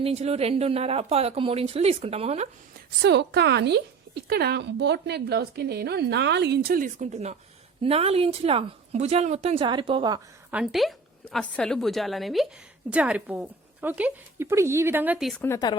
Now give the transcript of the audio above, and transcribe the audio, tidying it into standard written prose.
ఇంచులు, 2.5, 3 ఇంచులు తీసుకుంటాం, అవునా? సో కానీ ఇక్కడ బోట్ నెక్ బ్లౌజ్కి నేను 4 ఇంచులు తీసుకుంటున్నా. 4 ఇంచుల భుజాలు మొత్తం జారిపోవా అంటే అస్సలు భుజాలు అనేవి జారిపోవు. ఓకే, ఇప్పుడు ఈ విధంగా తీసుకున్న తర్వాత.